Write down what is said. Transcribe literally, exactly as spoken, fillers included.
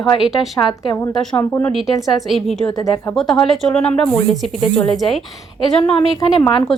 হয়, এটার স্বাদ কেমন, তার সম্পূর্ণ ডিটেলস আজ এই ভিডিওতে দেখাবো। তাহলে চলুন আমরা মূল রেসিপিতে চলে যাই। এজন্য আমি এখানে মান।